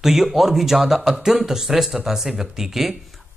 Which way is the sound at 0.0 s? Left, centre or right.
Centre.